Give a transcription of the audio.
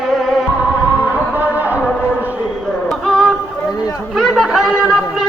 কি দেখাইলেন আপনি?